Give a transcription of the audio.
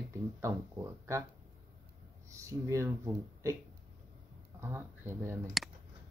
Tính tổng của các sinh viên vùng X. Đó, thì bây giờ mình.